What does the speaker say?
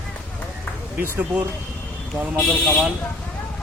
Bishnupur Dalmadal Kaman.